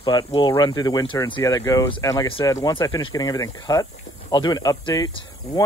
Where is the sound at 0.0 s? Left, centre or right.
Centre.